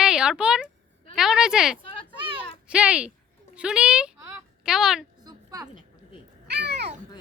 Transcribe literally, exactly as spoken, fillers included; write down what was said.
এই অর্পণ, কেমন হয়েছে? সেই শুনি কেমন?